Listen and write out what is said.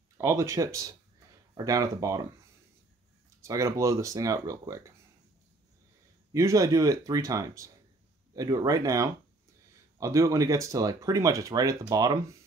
All the chips are down at the bottom. So I got to blow this thing out real quick. Usually I do it 3 times. I do it right now. I'll do it when it gets to like pretty much it's right at the bottom.